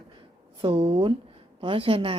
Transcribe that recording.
0 เพราะฉะนั้